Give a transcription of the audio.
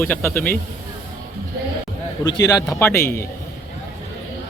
शकता तुम्ही, रुचिरा धपाटे.